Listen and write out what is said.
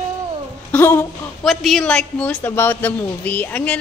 What do you like most about the movie? Ang